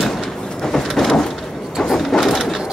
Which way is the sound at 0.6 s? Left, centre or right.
Centre.